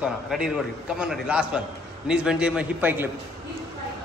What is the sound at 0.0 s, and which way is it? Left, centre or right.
A man's voice, centre.